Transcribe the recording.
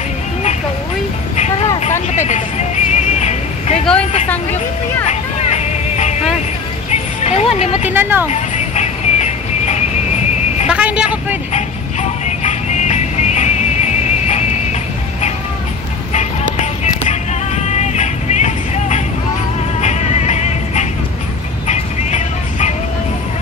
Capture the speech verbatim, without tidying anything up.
Ka, uy. Tara, saan ba tayo dito? We're going to Samgyup. Ha? Ewan, di mo tinanong. Baka hindi ako pwede.